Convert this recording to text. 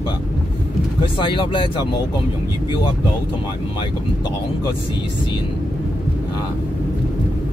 啊。佢細粒咧就冇咁容易 build up 到，同埋唔係咁擋個視線啊。